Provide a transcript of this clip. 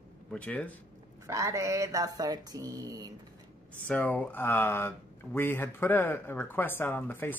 Which is? Friday the 13th. So, we had put a request out on the